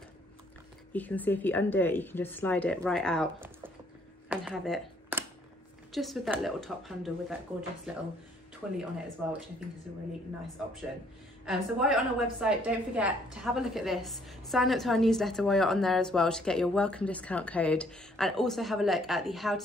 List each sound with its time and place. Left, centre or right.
0.9 s a woman's voice: centre
3.3 s typing: centre
4.3 s a sound: centre
5.9 s a woman's voice: centre
11.4 s a woman's voice: centre